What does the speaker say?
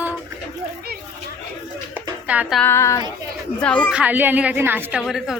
तर आता जाऊ खाली आणि काहीतरी नाश्ता वगैरे करू.